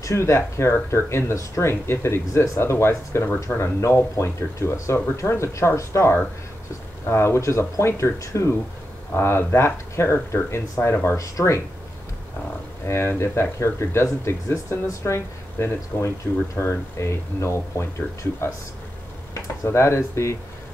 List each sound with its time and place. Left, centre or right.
0.0 s speech: left
9.1 s speech: left
12.8 s speech: left
19.4 s speech: left